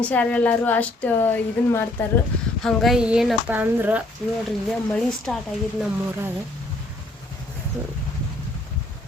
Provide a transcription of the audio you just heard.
ಮನುಷ್ಯರೆಲ್ಲರೂ ಅಷ್ಟು ಇದನ್ನು ಮಾಡ್ತಾರೆ. ಹಂಗೆ ಏನಪ್ಪ ಅಂದ್ರೆ ನೋಡ್ರಿ, ಇಲ್ಲಿ ಮಳೆ ಸ್ಟಾರ್ಟ್ ಆಗೈತೆ ನಮ್ಮ ಊರಾಗ.